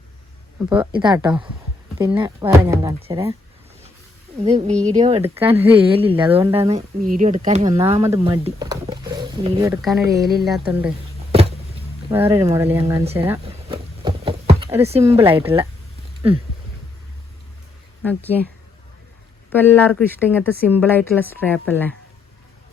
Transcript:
അപ്പോൾ ഇതാട്ടോ. പിന്നെ വേറെ ഞാൻ കാണിച്ചു തരാം. ഇത് വീഡിയോ എടുക്കാനൊരു ഏലില്ല, അതുകൊണ്ടാണ് വീഡിയോ എടുക്കാൻ ഒന്നാമത് മടി. വീഡിയോ എടുക്കാനൊരു ഏലില്ലാത്തതുകൊണ്ട് വേറൊരു മോഡൽ ഞാൻ കാണിച്ചു തരാം. ഒരു സിമ്പിളായിട്ടുള്ള നോക്കിയേ. ഇപ്പോൾ എല്ലാവർക്കും ഇഷ്ടം ഇങ്ങനത്തെ സിമ്പിളായിട്ടുള്ള സ്ട്രാപ്പല്ലേ.